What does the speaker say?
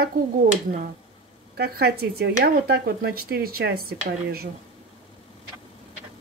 Как угодно, как хотите. Я вот так вот на 4 части порежу.